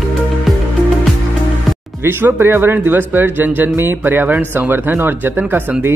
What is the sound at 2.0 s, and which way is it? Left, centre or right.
Speech, right.